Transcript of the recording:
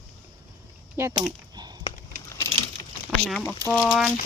ยายต้อง เอาน้ำออกก่อน